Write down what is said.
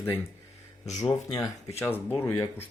День жовтня. Під час збору я куштував.